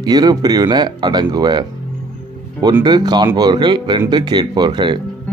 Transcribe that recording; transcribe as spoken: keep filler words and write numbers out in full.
இரு பிரிவினர் அடங்குவர். ஒன்று காண்பவர்கள், ரெண்டு கேட்பவர்கள்.